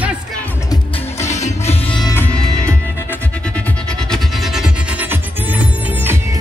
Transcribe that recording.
Let's go!